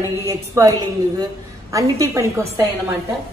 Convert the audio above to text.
Eggs boiling అన్నిటి పనికి వస్తాయి అన్నమాట.